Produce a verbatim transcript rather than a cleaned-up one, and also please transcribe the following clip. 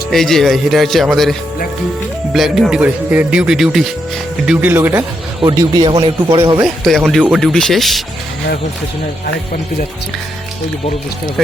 এই যে ভাই, এটা হচ্ছে আমাদের ব্ল্যাক ডিউটি করে, এটা ডিউটি ডিউটি ডিউটির লোক এটা। ও ডিউটি এখন একটু পরে হবে, তো এখন ও ডিউটি শেষ। আমরা এখন স্টেশনের আরেক প্রান্তে যাচ্ছি, ওই যে বড় ব্রিজটা।